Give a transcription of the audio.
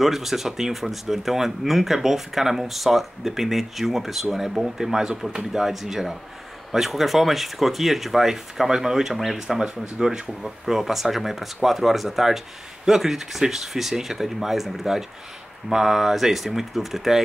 Você só tem um fornecedor. Então nunca é bom ficar na mão só dependente de uma pessoa, né? É bom ter mais oportunidades em geral. Mas de qualquer forma, a gente ficou aqui, a gente vai ficar mais uma noite, amanhã visitar mais fornecedores, a gente comprou a passagem amanhã para as 4 horas da tarde. Eu acredito que seja suficiente, até demais, na verdade. Mas é isso, tem muita dúvida até.